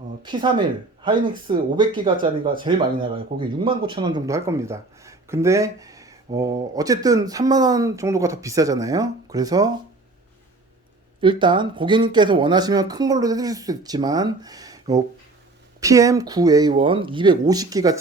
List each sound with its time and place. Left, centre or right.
0.2 s speech: centre
11.2 s speech: centre